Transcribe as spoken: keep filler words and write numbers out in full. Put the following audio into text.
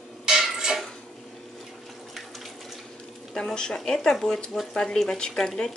Потому что это будет вот подливочка для